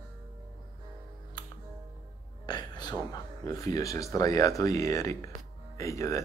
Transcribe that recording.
Insomma, mio figlio si è sdraiato ieri e gli ho detto.